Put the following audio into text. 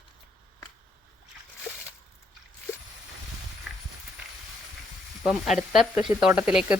അപ്പം അടുത്ത കൃഷിത്തോട്ടത്തിലേക്ക്.